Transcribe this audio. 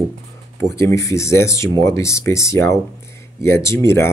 Porque me fizeste de modo especial e admirável.